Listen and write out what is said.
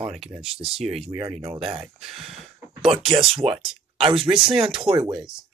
Sonic Adventure, the series. We already know that. But guess what? I was recently on ToyWiz.